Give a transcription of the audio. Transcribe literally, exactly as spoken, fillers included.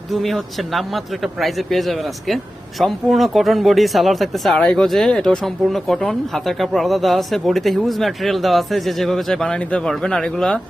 একদমই হচ্ছে নামমাত্র একটা প্রাইজে পেয়ে যাবেন আজকে। সম্পূর্ণ কটন বডি, সালোয়ার থাকতেছে আড়াই গজে, এটাও সম্পূর্ণ কটন, হাতের কাপড় আলাদা দেওয়া আছে, বডিতে হিউজ ম্যাটেরিয়াল দেওয়া আছে, যে যেভাবে চাই বানিয়ে নিতে পারবেন। আর এগুলা।